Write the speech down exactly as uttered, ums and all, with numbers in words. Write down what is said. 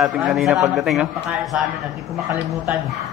Natin kanina pagdating, no? Pakain sa amin, hindi ko makalimutan.